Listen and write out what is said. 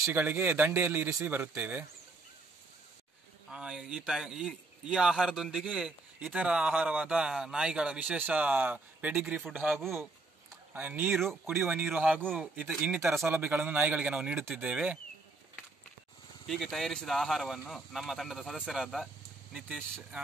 ಪಕ್ಷಿಗಳಿಗೆ ದಂಡೆಯಲ್ಲಿ ಇರಿಸಿ ಬರುತ್ತೇವೆ. ಈ ಆಹಾರದೊಂದಿಗೆ ಇತರ ಆಹಾರವಾದ ನಾಯಿಗಳ ವಿಶೇಷ ಪೆಡಿಗ್ರಿ ಫುಡ್ ಹಾಗೂ ನೀರು, ಕುಡಿಯುವ ನೀರು ಹಾಗೂ ಇನ್ನಿತರ ಸೌಲಭ್ಯಗಳನ್ನು ನಾಯಿಗಳಿಗೆ ನಾವು ನೀಡುತ್ತಿದ್ದೇವೆ. ಹೀಗೆ ತಯಾರಿಸಿದ ಆಹಾರವನ್ನು ನಮ್ಮ ತಂಡದ ಸದಸ್ಯರಾದ ನಿತೀಶ್.